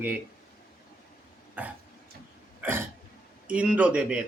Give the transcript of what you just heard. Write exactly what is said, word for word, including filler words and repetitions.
ইন্দ্রদেবের।